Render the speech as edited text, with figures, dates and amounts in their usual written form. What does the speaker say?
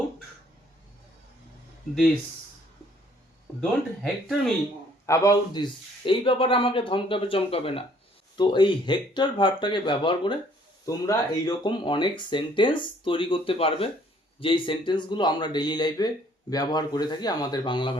This. Don't hector me about this. এই ব্যাপারে আমাকে ধমকাবে চমকাবে না। তো এই হেক্টর ভার্বটাকে ব্যবহার করে তোমরা এইরকম অনেক সেন্টেন্স তৈরি করতে পারবে, যেই সেন্টেন্সগুলো আমরা ডেইলি লাইফে ব্যবহার করে থাকি আমাদের বাংলা।